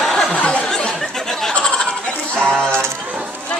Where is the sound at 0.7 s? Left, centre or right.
Centre.